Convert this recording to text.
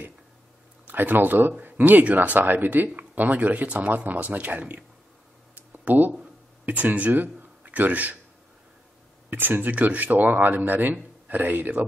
Aydın oldu? Niyə günah sahibidir? Ona görə ki, cəmaat namazına gəlməyib. Bu, üçüncü görüş. Üçüncü görüşdə olan alimlərin rəyidir. Və